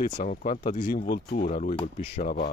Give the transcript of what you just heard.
Con quanta disinvoltura lui colpisce la palla.